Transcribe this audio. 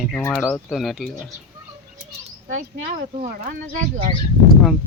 ધુમાડો હતો ને એટલે. કઈક ને આવે ધુમાડો, આને જાજુ આવે. આમ.